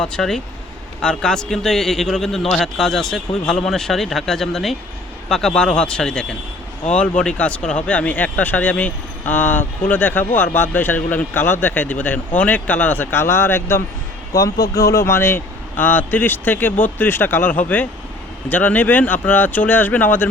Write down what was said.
হাত শাড়ি। আর কাজ কিন্তু এগুলো কিন্তু 9 হাত কাজ আছে, খুবই ভালো মানের শাড়ি, ঢাকা জামদানি, পাকা 12 হাত শাড়ি। দেখেন অল বডি কাজ করা হবে। আমি একটা শাড়ি আমি খুলে দেখাবো, আর বাদ বাকি শাড়িগুলো আমি কালার দেখাই দিব। দেখেন অনেক কালার আছে, কালার একদম কমপক্ষে হলো মানে 30 থেকে 32টা কালার হবে। যারা নেবেন আপনারা চলে আসবেন আমাদের।